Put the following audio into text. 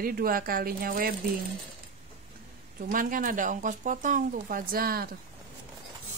Jadi dua kalinya webbing. Cuman kan ada ongkos potong tuh Fajar.